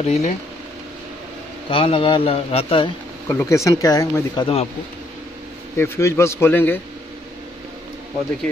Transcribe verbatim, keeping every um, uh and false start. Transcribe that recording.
Relay कहाँ लगा रहता है, लोकेशन क्या है मैं दिखाता हूँ आपको। ये फ्यूज बस खोलेंगे और देखिए।